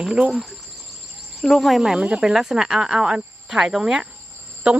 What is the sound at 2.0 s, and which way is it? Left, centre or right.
Speech, centre.